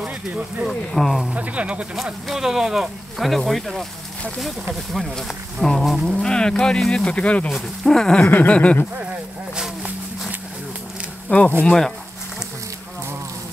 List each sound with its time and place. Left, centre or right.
0.3 s speech: right
0.7 s speech: centre
1.3 s speech: right
2.2 s speech: centre
4.9 s speech: centre
6.0 s speech: centre
7.1 s a sound: left
7.4 s speech: centre
8.3 s a sound: left
11.3 s a sound: left
11.6 s speech: centre